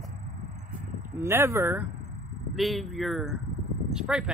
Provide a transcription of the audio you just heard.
Never leave your spray paint.